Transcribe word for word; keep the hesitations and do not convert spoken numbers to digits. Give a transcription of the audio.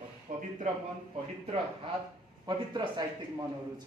पवित्र मन, पवित्र हात, पवित्र साहित्यिक मनहरू।